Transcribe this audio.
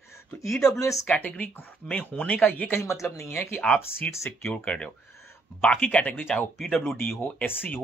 तो EWS category में होने का ये कहीं मतलब नहीं है कि आप सीट सिक्योर कर रहे हो। बाकी कैटेगरी चाहे वो पीडब्ल्यूडी हो, एससी हो।